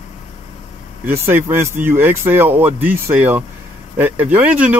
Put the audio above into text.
Just say, for instance, you excel or decel. If your engine